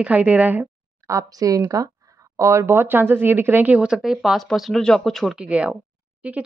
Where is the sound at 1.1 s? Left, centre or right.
Right.